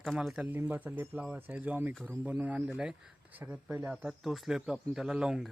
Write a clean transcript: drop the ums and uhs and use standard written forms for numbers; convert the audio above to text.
आता मला त्या लिंबाचा लेप लावायचा आहे, जो आम्ही घरून बनवून आणलेला आहे. तर सगळ्यात पहिले आता तोच लेप आपण त्याला लावून घेऊ.